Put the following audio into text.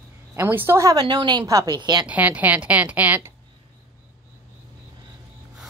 And we still have a no-name puppy. Hint, hint, hint, hint, hint.